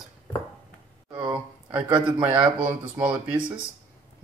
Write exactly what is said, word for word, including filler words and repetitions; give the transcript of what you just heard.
So I cut my apple into smaller pieces.